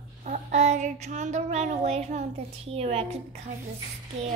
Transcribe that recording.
They're trying to run away from the T-Rex because it's scary.